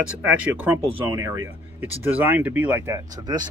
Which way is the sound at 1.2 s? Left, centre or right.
Centre.